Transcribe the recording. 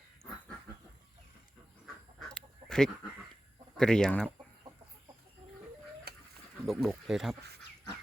พริก กระเหรี่ยงนะครับ ดกๆเลยครับ